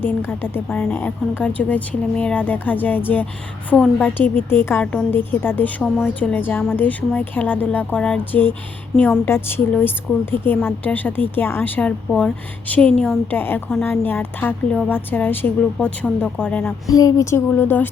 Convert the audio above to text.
দিন কাটাতে পারে না। এখনকার যুগের ছেলেমেয়েরা দেখা যায় যে ফোন বা টিভিতে কার্টুন দেখে তাদের সময় চলে যায়। আমাদের সময় খেলাধুলা করার যে নিয়মটা ছিল স্কুল থেকে মাদ্রাসা থেকে আসার পর, সেই নিয়মটা এখন আর নেই। আর থাকলেও বাচ্চারা সেগুলো পছন্দ করে না। তেলের বিচিগুলো 10।